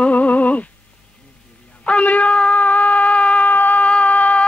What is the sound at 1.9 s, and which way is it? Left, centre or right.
Shofar, left.